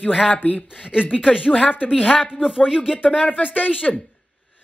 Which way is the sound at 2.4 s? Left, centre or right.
Centre.